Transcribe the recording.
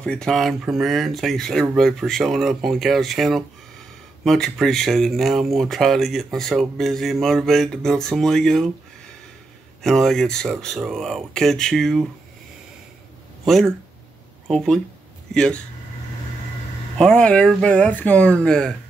Coffee time premiere, and thanks everybody for showing up on Cow's channel. Much appreciated. Now I'm going to try to get myself busy and motivated to build some Lego and all that good stuff. So I will catch you later. Hopefully. Yes. All right, everybody, that's going to